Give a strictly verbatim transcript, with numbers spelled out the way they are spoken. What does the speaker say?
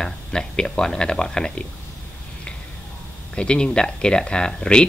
នេះពាក់ព័ន្ធនឹងអត្ថបទខាងនេះទៀត។ OK អញ្ចឹងយើងដាក់គេដាក់ថា read.